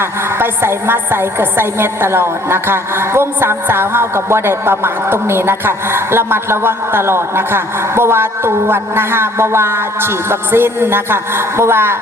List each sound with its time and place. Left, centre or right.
0.0 s a woman's voice: right